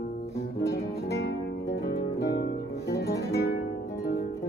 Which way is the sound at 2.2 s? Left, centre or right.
Left.